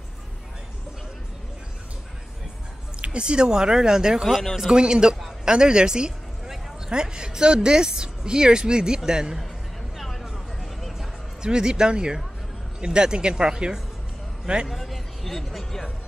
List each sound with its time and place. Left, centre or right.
3.0 s speech: right
9.9 s a sound: centre
10.2 s a sound: centre
10.8 s music: centre
11.4 s speech: centre
14.7 s speech: centre